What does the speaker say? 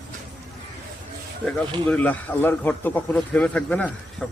আলহামদুলিল্লাহ, আল্লাহর ঘর তো কখনো থেমে থাকবে না। সব।